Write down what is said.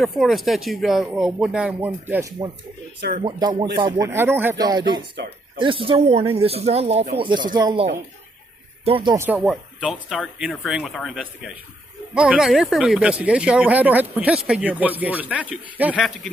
Florida statute 191-1.151. I don't have to ID. Don't start. This is a warning. This is not lawful. This is not law. Don't start what? Don't start interfering with our investigation. No, I'm not interfering with the investigation. I don't have to participate in your investigation. Florida statute. Yeah. You have to give